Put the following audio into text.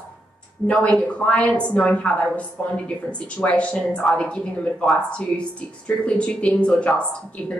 Knowing your clients, knowing how they respond in different situations, either giving them advice to stick strictly to things or just give them